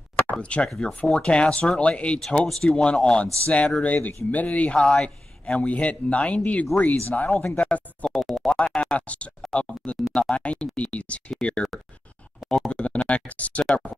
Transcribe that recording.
With a check of your forecast, certainly a toasty one on Saturday, the humidity high, and we hit 90 degrees, and I don't think that's the last of the 90s here over the next several